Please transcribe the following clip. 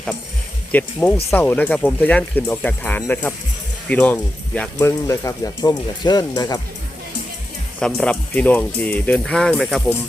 ครับ7 โมงเช้านะครับ ผมทะยานขึ้นออกจากฐานนะครับ พี่น้องอยากเบิ้งนะครับ อยากชมก็เชิญนะครับ สำหรับพี่น้องที่เดินทางนะครับ ผม